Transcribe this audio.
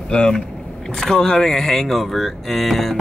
It's called having a hangover, and